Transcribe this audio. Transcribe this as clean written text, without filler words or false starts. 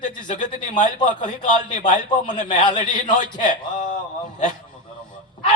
જગતની માલપા કલિકાળની માલપા મને મેલડી નો છે. વાહ વાહ, ધર્મ.